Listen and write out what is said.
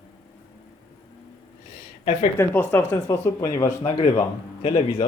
Efekt ten powstał w ten sposób, ponieważ nagrywam telewizor.